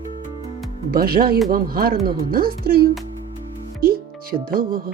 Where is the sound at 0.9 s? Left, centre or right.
Right.